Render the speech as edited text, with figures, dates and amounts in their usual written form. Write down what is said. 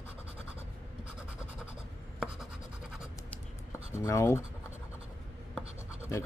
No.